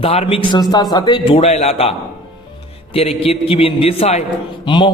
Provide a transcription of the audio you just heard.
ધાર્મિક સંસ્થા સાથે જોડાયેલા હતા. ત્યારે કેતકીબેન દેસાઈ.